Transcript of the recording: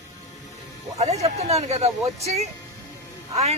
అదే చెప్తున్నాను కదా, వచ్చి ఆయన.